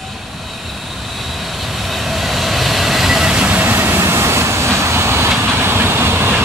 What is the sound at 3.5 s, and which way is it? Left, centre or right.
Vehicle, right.